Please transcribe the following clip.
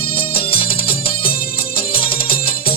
(no speech)